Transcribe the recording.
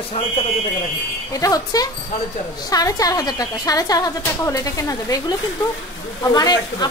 এটা হচ্ছে 4,500 টাকা। 4,500 টাকা হলে এটা কেনা যাবে। এগুলো কিন্তু মানে।